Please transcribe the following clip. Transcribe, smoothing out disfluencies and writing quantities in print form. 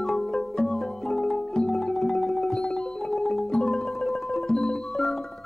(no speech)